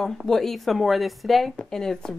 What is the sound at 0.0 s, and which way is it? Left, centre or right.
Speech, centre.